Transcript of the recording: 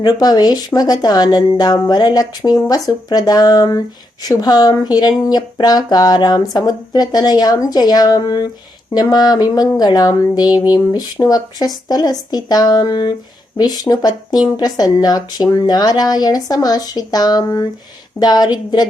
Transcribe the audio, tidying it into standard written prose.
ನೃಪವೇಶ್ಮಗತಾನಂದಾಂ ವರಲಕ್ಷ್ಮೀಂ ವಸುಪ್ರದಾಂ ಶುಭಾಂ ಹಿರಣ್ಯಪ್ರಾಕಾರಾಂ ಸಮುದ್ರತನಯಾಂ ಜಯಾಂ ನಮಾಮಿ ಮಂಗಳಾಂ ದೇವೀಂ ವಿಷ್ಣುವಕ್ಷಸ್ಥಲಸ್ಥಿತಾಂ ವಿಷ್ಣುಪತ್ನೀಂ ಪ್ರಸನ್ನಾಕ್ಷಿಂ ನಾರಾಯಣಸಮಾಶ್ರಿತಾಂ. ದಾರಿದ್ರ್ಯ.